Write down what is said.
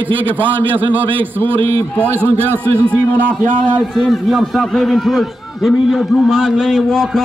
Hier gefahren, wir sind unterwegs, wo die Boys und Girls zwischen 7 und 8 Jahre alt sind. Hier am Start Levin Schulz, Emilio Blumhagen, Lenny Walker.